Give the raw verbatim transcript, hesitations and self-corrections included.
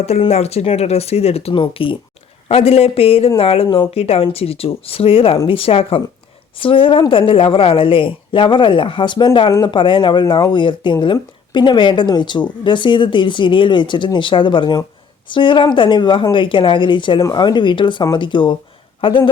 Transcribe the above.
നിന്ന് അർച്ചനയുടെ രസീത് എടുത്തു നോക്കി. അതിലെ പേരും നാളും നോക്കിയിട്ട് അവൻ ചിരിച്ചു. ശ്രീറാം വിശാഖം. ശ്രീറാം തന്റെ ലവറാണല്ലേ? ലവറല്ല, ഹസ്ബൻഡാണെന്ന് പറയാൻ അവൾ നാവ് ഉയർത്തിയെങ്കിലും പിന്നെ വേണ്ടെന്ന് വെച്ചു. രസീത് തിരിച്ച് ഇലയിൽ വെച്ചിട്ട് നിഷാദ് പറഞ്ഞു, ശ്രീറാം തന്നെ വിവാഹം കഴിക്കാൻ ആഗ്രഹിച്ചാലും അവന്റെ വീട്ടിൽ സമ്മതിക്കുമോ? അതെന്താ?